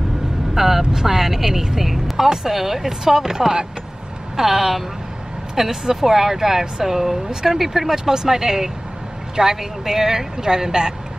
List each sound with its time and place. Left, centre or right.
0.6 s vehicle: centre
0.9 s a woman's voice: centre
7.9 s a woman's voice: centre